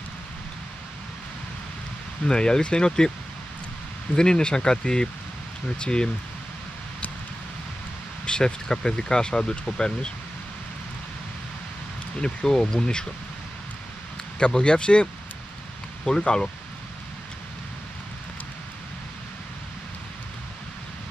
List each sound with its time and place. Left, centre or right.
2.2 s speech: centre
4.1 s speech: centre
8.3 s speech: centre
12.2 s speech: centre
14.4 s speech: left
16.2 s speech: left